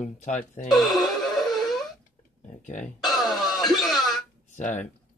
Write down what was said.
Type thing. Okay. So.